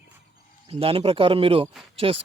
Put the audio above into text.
దాని ప్రకారం మీరు చేసుకో.